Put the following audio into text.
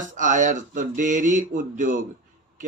आयर तो डेयरी उद्योग।